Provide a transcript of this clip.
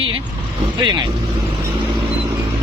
นี่หรือยังไง